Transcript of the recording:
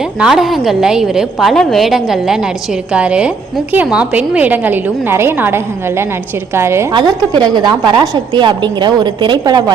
நாடகங்கள்ல இவர் பல வேடங்கள்ல நடிச்சிருக்காரு. முக்கியமா பெண் வேடங்களிலும் நிறைய நாடகங்கள்ல நடிச்சிருக்காரு. அதற்கு பிறகுதான் பராசக்தி அப்படிங்கிற ஒரு திரைப்பட